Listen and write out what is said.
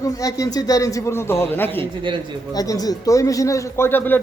1 ইঞ্চি 1.5 ইঞ্চি পর্যন্ত হবে নাকি? 1 ইঞ্চি 1.5 ইঞ্চি। 1 ইঞ্চি। তো এই মেশিনে কয়টা ব্লেড?